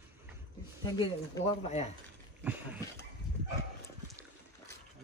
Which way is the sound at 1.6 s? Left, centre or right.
Left.